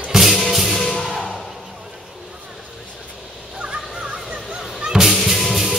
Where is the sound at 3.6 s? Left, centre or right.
Right.